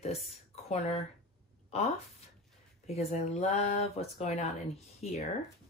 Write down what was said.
This corner off because I love what's going on in here.